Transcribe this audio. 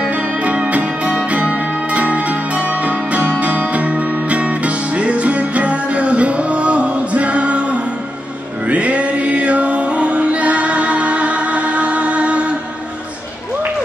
He says we gotta hold on, ready or not.